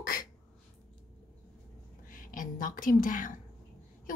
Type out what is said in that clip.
And knocked him down. He